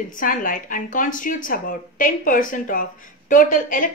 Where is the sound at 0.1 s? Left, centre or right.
Left.